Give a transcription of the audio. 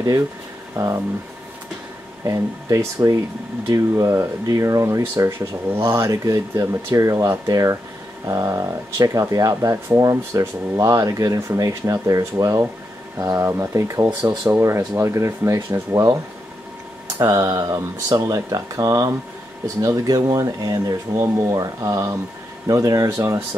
Do. And basically do your own research. There's a lot of good material out there. Check out the Outback forums. There's a lot of good information out there as well. I think Wholesale Solar has a lot of good information as well. Sunelec.com is another good one, and there's one more. Northern Arizona.